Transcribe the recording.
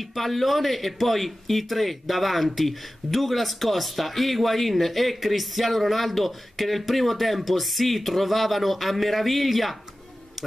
Pallone e poi i tre davanti, Douglas Costa, Higuain e Cristiano Ronaldo, che nel primo tempo si trovavano a meraviglia.